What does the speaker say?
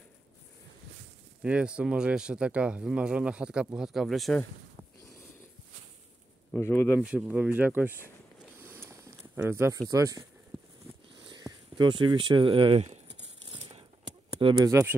Nie jest to może jeszcze taka wymarzona chatka puchatka w lesie. Może uda mi się poprawić jakość, ale zawsze coś. Tu oczywiście robię zawsze.